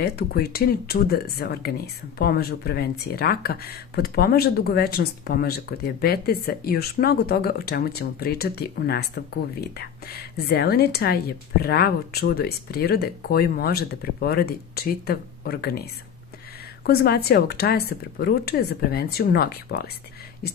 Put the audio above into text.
Svetu koji čini čuda za organizam. Pomaže u prevenciji raka, potpomaže dugovečnost, pomaže kod dijabetesa i još mnogo toga o čemu ćemo pričati u nastavku videa. Zeleni čaj je pravo čudo iz prirode koji može da preporodi čitav organizam. Konzumacija ovog čaja se preporučuje za prevenciju mnogih bolesti.